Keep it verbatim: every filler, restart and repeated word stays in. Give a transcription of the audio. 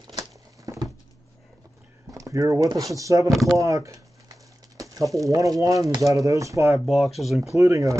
If you're with us at seven o'clock, a couple one oh ones out of those five boxes, including a